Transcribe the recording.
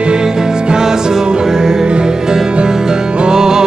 Pass away.